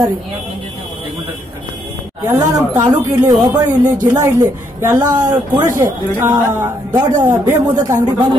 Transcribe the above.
ಎಲ್ಲ ನಮ್ಮ ತಾಲೂಕು ಇರ್ಲಿ, ಹೋಬಳಿ ಇರ್ಲಿ, ಜಿಲ್ಲಾ ಇರ್ಲಿ, ಎಲ್ಲ ಕೂಡಿಸಿ ದೊಡ್ಡ ಬೇಮುದತ್ ಅಂಗಡಿ ಬಂದ್.